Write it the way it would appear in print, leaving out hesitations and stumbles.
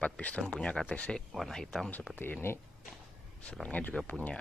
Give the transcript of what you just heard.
4 piston punya KTC warna hitam seperti ini. Selangnya juga punya.